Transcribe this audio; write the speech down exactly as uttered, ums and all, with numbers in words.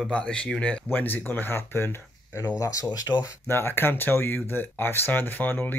About this unit, when is it gonna happen, and all that sort of stuff. Now, I can tell you that I've signed the final lease.